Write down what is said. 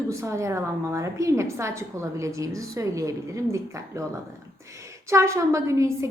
Duygusal yaralanmalara bir nebze açık olabileceğimizi söyleyebilirim. Dikkatli olalım. Çarşamba günü ise